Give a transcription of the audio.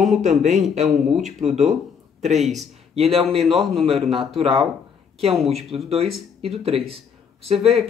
Como também é um múltiplo do 3. E ele é o menor número natural, que é um múltiplo do 2 e do 3. Você vê